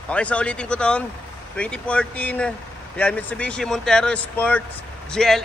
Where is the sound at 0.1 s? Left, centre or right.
Centre.